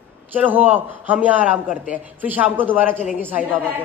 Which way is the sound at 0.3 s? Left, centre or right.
Centre.